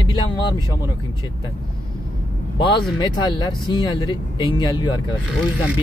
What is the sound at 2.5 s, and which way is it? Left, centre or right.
Speech, centre.